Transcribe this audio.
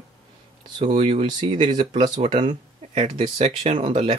So you will see there is a plus button at this section on the left.